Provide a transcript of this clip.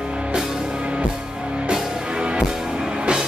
(no speech)